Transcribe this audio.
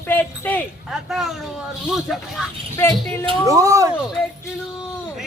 பெட்டி. அதான் ஒரு லூஸ். பெட்டிலு. பெட்டிலு.